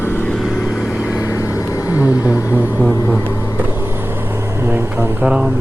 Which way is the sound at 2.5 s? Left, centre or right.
Left.